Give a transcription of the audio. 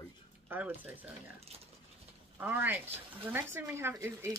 I would say so, yeah. All right, the next thing we have is a